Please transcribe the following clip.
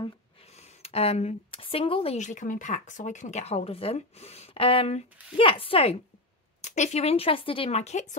them single. They usually come in packs, so I couldn't get hold of them. Yeah, so if you're interested in my kits